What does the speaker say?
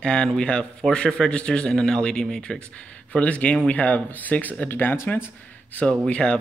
And we have 4 shift registers and an LED matrix. For this game, we have 6 advancements. So we have